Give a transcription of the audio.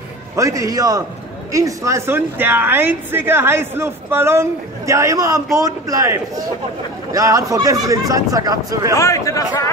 Heute hier in Stralsund der einzige Heißluftballon, der immer am Boden bleibt. Ja, er hat vergessen, den Sandsack abzuwerfen. Leute, das war